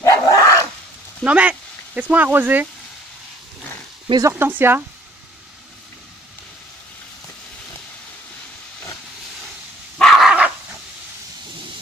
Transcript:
Non mais, laisse-moi arroser mes hortensias.